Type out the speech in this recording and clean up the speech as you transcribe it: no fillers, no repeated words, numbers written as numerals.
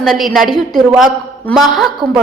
ನಲ್ಲಿ ನಡೆಯುತ್ತಿರುವ ಮಹಾಕುಂಭ.